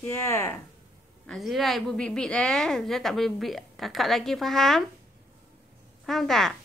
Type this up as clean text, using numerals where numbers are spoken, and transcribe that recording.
Ya. Azira, ibu beat-beat eh. Azira tak boleh beat kakak lagi, faham? Faham tak?